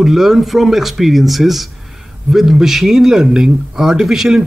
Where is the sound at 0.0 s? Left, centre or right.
Centre.